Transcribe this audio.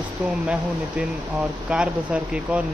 दोस्तों, मैं हूं नितिन और कार बाज़ार के एक और।